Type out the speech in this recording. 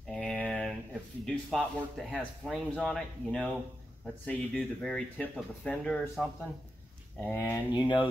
And if you do spot work that has flames on it, you know, let's say you do the very tip of a fender or something, and you know